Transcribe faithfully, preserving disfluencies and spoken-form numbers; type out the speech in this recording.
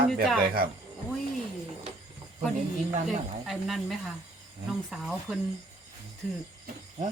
แบบใดครับ โอ้ย พอดีเด็กไอ้นั่นไหมคะน้องสาวเพิ่นถือ